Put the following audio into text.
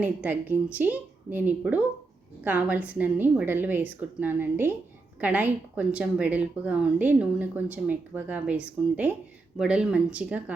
తగ్గించి నేను ఇప్పుడు కావాల్సినన్ని వడలు వేసుకుంటున్నానండి. కడాయి కొంచెం వెడల్పుగా ఉండి నూనె కొంచెం ఎక్కువగా వేసుకుంటే వడలు మంచిగా.